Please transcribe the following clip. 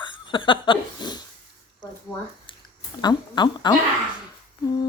ปวดหัว เอาเอาเอา